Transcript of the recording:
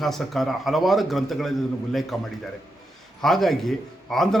ಇತಿಹಾಸಕಾರ ಹಲವಾರು ಗ್ರಂಥಗಳಲ್ಲಿ ಇದನ್ನು ಉಲ್ಲೇಖ ಮಾಡಿದ್ದಾರೆ. ಹಾಗಾಗಿ ಆಂಧ್ರ.